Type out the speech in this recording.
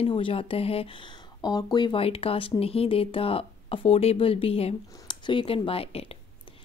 हो जाता है और कोई वाइट कास्ट नहीं देता, अफोर्डेबल भी है, so you can buy it.